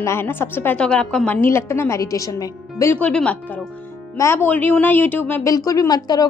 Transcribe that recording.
है ना, सबसे पहले तो अगर आपका मन नहीं लगता ना मेडिटेशन में, बिल्कुल भी मत करो। मैं बोल रही हूँ ना यूट्यूब में, बिल्कुल भी मत करो।